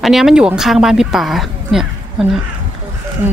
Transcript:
อันเนี้ยมันอยู่ข้างๆบ้านพี่ป๋าเนี่ยตอนเนี้ย